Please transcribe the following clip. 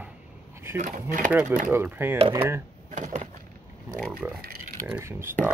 Shoot, let's grab this other pan here. More of a finishing style.